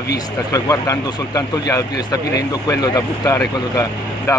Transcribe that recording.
Vista, cioè guardando soltanto gli alberi e stabilendo quello da buttare, quello da